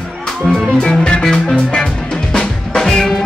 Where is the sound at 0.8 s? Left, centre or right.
Left.